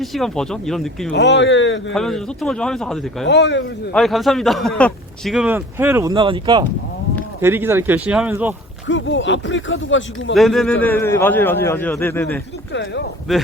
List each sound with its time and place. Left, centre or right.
0.0 s speech: centre
1.1 s speech: left
1.9 s speech: centre
3.2 s speech: left
3.9 s speech: centre
7.4 s speech: centre
8.9 s speech: left
10.3 s a man's voice: centre
12.7 s speech: left
13.3 s speech: centre